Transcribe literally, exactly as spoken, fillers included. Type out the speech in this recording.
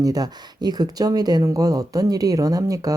이 극점이 되는 건 어떤 일이 일어납니까?